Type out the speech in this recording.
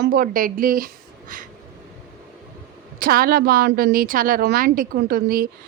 Deadly, చాలా బాగుంటుంది, చాలా రొమాంటిక్ ఉంటుంది.